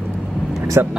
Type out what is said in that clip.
Except